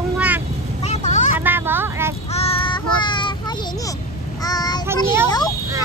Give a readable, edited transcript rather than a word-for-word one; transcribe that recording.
Hoa ba bó. À, ba bó đây. Hoa gì nhỉ? Thanh liễu.